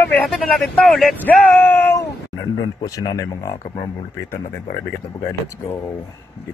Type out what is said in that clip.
Ihatid na natin to. Let's go! Nandun po si nanay, mga kaparambol, lapitan natin para ibigay ng pagkain. Let's go.